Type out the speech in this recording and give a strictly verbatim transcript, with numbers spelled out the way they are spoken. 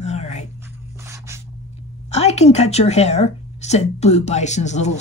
All right. I can cut your hair, said Blue Bison's little